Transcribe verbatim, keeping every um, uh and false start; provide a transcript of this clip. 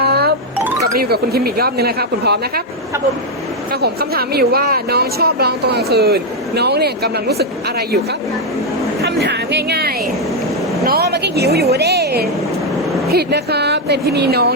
บ กลับมาอยู่กับคุณคิมอีกรอบนึงนะครับ คุณพร้อมนะครับ ครับผม ครับผมคำถามมีอยู่ว่าน้องชอบร้องตอนกลางคืน น้องเนี่ยกำลังรู้สึกอะไรอยู่ครับ คำถามง่ายๆ น้องมันก็หิวอยู่เด้ ผิดนะครับ ในที่นี้น้อง